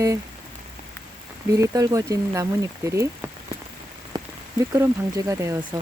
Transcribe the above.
미리 떨궈진 나뭇잎들이 미끄럼 방지가 되어서.